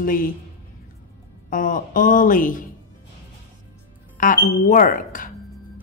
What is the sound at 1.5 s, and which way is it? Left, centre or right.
Speech, left.